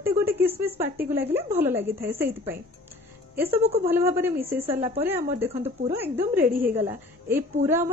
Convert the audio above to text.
ଗୋଟେ ଗୋଟେ କିସମିସ୍ ପାଟିକୁ ଲାଗିଲେ ଭଲ ଲାଗିଥାଏ, ସେଇଥିପାଇଁ। ଏସବୁକୁ ଭଲ ଭାବରେ ମିଶେଇ ସାରିଲା ପରେ ଆମର ଦେଖନ୍ତୁ ପୁର ଏକଦମ ରେଡି ହେଇଗଲା। ଏଇ ପୁର ଆମର।